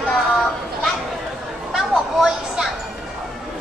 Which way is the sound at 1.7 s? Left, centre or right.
Centre.